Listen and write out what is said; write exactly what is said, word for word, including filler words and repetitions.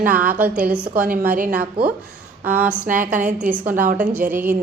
నా ఆకలి తెలుసుకొని మరి నాకు స్నాక్ అనేది తీసుకుని రావడం జరిగింది.